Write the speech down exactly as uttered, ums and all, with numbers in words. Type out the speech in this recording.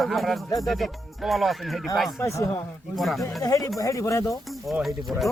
আমরা যেটি কমালো আছেন সেটি পাইছি। পাইছি, হ্যাঁ। কি করাম? হেডি হেডি ভরাই দাও। ও, হেটি পড়াই।